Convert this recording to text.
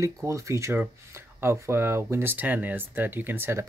Really cool feature of Windows 10 is that you can set up